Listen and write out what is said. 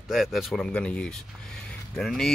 That's what I'm going to use. Gonna need.